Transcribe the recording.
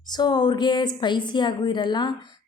So ಅವ್ರಿಗೆ ಸ್ಪೈಸಿಯಾಗೂ ಇರಲ್ಲ.